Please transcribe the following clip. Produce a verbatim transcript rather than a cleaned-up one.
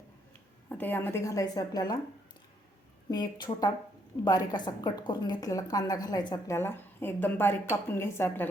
आता यामध्ये घालायचं आपल्याला, मी एक छोटा बारीक असा कट करून घेतलेला कांदा घालायचा आपल्याला, एकदम बारीक कापून घ्यायचा आपल्याला.